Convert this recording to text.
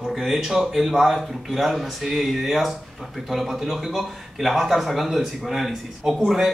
Porque de hecho él va a estructurar una serie de ideas respecto a lo patológico que las va a estar sacando del psicoanálisis. Ocurre